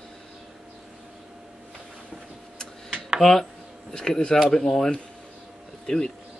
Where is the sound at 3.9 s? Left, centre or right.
Centre.